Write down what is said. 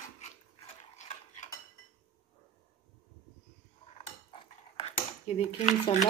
ये देखिए मसाला।